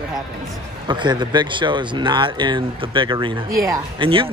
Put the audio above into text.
What happens. Okay, the big show is not in the big arena. Yeah. And you've